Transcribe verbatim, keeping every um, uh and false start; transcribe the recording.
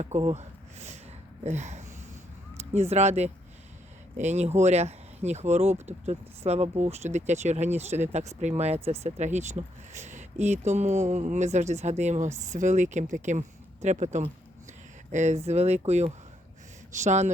Ніякого е, ні зради, е, ні горя, ні хвороб. Тобто, слава Богу, що дитячий організм ще не так сприймає це все трагічно. І тому ми завжди згадуємо з великим таким трепетом, е, з великою шаною.